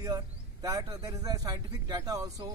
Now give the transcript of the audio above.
That there is a scientific data also.